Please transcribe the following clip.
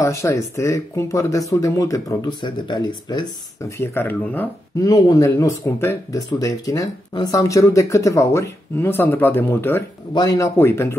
Așa este, cumpăr destul de multe produse de pe AliExpress în fiecare lună. Nu unele, nu scumpe, destul de ieftine, însă am cerut de câteva ori, nu s-a întâmplat de multe ori, banii înapoi, pentru